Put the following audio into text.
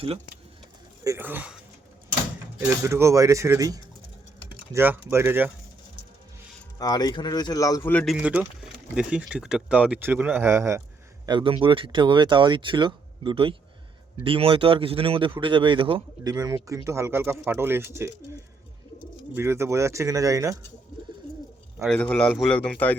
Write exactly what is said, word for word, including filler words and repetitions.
ছিল। এই দেখো, এদের দুটোকেও বাইরে ছেড়ে দিই, যা বাইরে যা। আর এইখানে রয়েছে লাল ফুলের ডিম দুটো, দেখি ঠিকঠাক তাওয়া দিচ্ছিল কিনা। হ্যাঁ হ্যাঁ, একদম পুরো ঠিকঠাকভাবে তাওয়া দিচ্ছিল দুটোই। ডিম হয়তো আর কিছুদিনের মধ্যে ফুটে যাবে। এই দেখো ডিমের মুখ কিন্তু হালকা হালকা ফাটল এসছে, ভিডিওতে বোঝা যাচ্ছে কিনা জানি না। আর এই দেখো লাল ফুল একদম তাই।